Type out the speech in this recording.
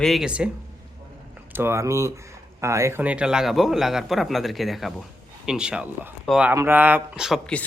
হয়ে গেছে। তো আমি এখন এটা লাগাবো, লাগার পর আপনাদেরকে দেখাবো ইনশাআল্লাহ। তো আমরা সব কিছু।